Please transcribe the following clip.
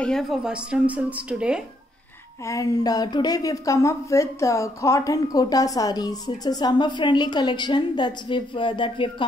Here for Vastram Silks today, and today we have come up with cotton kota sarees. It's a summer friendly collection that we've come